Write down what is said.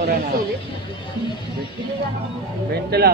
Mura na. 20 lang.